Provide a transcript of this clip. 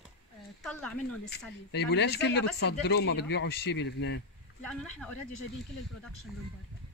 تطلع منهم ال salive. طيب وليش كله بتصدروه ما بتبيعوا شيء بلبنان؟ لأنه نحن already جايبين كل ال production من برا.